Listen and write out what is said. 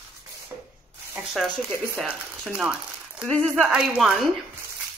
Actually, I should get this out, shouldn't I? So this is the A1.